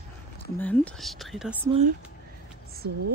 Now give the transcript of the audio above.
Moment, ich drehe das mal. So.